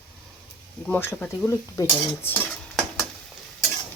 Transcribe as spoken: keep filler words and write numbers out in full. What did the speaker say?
মশলাপাতিগুলো একটু বেটে নিচ্ছি।